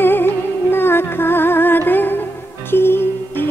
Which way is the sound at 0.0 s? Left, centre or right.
Left.